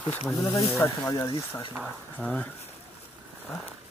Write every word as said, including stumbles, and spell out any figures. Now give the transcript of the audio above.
कुछ समझ नहीं आया। इस साइड से यार, इस साइड से। हाँ।